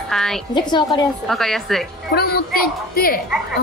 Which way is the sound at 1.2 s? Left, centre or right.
Centre.